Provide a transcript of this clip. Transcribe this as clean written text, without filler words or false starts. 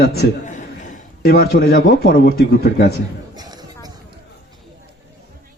যাচ্ছে। এবার চলে যাব পরবর্তী গ্রুপের কাছে।